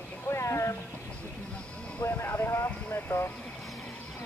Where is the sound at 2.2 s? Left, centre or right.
Left.